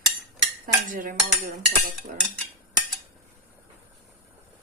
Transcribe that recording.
Tencereme alıyorum kabakları.